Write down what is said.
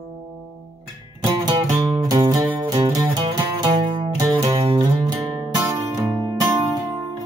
(no speech)